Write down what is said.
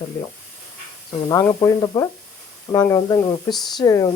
So நாங்கள் போயிருந்தப்போ நாங்கள் வந்து அங்கே ஃபிஷ்ஷு.